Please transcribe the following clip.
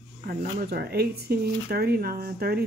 Our numbers are 18, 39, 32.